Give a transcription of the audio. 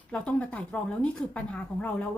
เราต้องมาไตร่ตรองแล้วนี่คือปัญหาของเราแล้ว